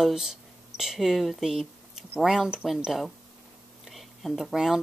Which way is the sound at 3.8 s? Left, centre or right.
Centre.